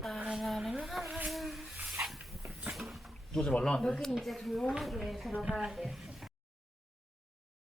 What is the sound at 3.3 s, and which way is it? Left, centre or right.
Speech, centre.